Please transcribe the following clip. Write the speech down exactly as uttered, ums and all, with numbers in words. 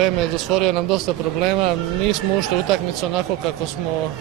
Stvorio nam dosta problema, nismo ušli u utakmicu onako kako smo.